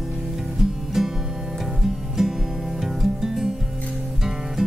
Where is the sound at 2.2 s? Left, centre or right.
Centre.